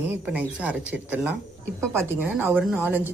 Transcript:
இப்போ நைஸாக அரைச்சி எடுத்துடலாம். இப்போ பார்த்தீங்கன்னா நான் ஒரு 4-5